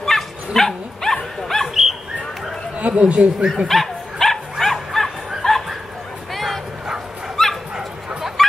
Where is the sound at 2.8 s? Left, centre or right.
Right.